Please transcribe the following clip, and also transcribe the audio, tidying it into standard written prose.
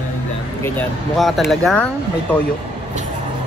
Ganyan. Mukha ka talagang may toyo.